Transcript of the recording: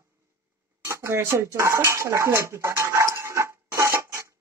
കുറേശ്ശെ ഒഴിച്ചു കൊടുത്ത് ഇളക്കി വറ്റിക്കാം.